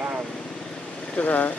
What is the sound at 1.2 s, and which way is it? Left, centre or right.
Speech, left.